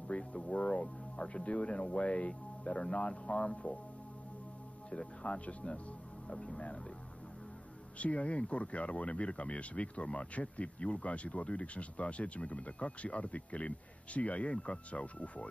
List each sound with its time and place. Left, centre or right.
0.1 s speech: left
4.9 s speech: left
8.0 s speech: left